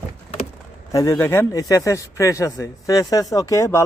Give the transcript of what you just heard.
এই যে দেখেন, এই চ্যাসিস ফ্রেশ আছে, চ্যাসিস ওকে, ভালো।